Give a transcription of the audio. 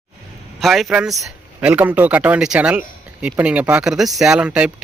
Hi friends, welcome to Kattavandi channel. இப்போ நீங்கள் பார்க்குறது சேலம் டைப்.